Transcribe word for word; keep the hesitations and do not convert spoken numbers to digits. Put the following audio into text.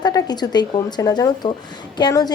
ব্যথাটা কিছুতেই কমছে না, জানো তো কেন যে।